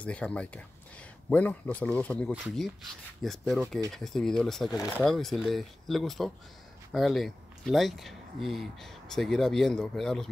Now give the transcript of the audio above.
De Jamaica. Bueno, los saludo su amigo Chuyí y espero que este video les haya gustado, y si le gustó, hágale like y seguirá viendo, ¿verdad?, los